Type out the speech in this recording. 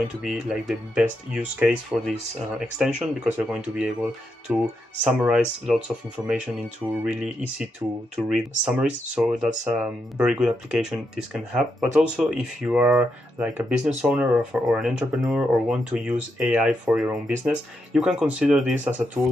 To be like the best use case for this extension, because you're going to be able to summarize lots of information into really easy to read summaries. So that's a very good application this can have. But also, if you are like a business owner or an entrepreneur or want to use AI for your own business, you can consider this as a tool.